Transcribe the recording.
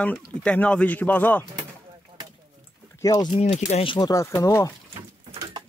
E terminar o vídeo aqui, Bozó. Aqui é os meninos aqui que a gente encontrou a canoa, ó.